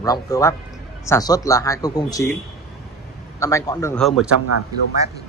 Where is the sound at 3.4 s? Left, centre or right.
Centre.